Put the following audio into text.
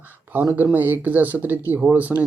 ભાવનગરમાં 1036થી 1600.